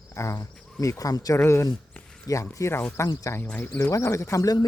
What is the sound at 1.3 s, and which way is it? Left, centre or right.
Speech, left.